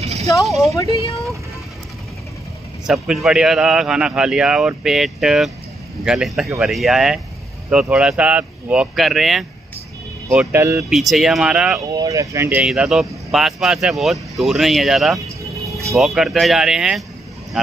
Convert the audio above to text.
So over to you. सब कुछ बढ़िया था, खाना खा लिया और पेट गले तक भर गया है, तो थोड़ा सा वॉक कर रहे हैं। होटल पीछे ही है हमारा और रेस्टोरेंट यहीं था, तो पास पास है, बहुत दूर नहीं है ज़्यादा। वॉक करते हुए जा रहे हैं।